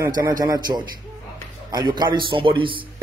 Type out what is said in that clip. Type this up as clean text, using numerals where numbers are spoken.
International Church and you carry somebody's.